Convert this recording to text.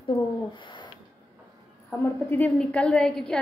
तो हम और पतिदेव निकल रहे हैं क्योंकि।